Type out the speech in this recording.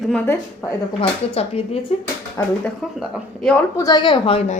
তোমাদের এই দেখো ভাতটা চাপিয়ে দিয়েছি। আর ওই দেখো, দাঁড়াও, এই অল্প জায়গায় হয় না।